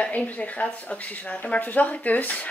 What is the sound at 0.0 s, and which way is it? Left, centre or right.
Speech, left.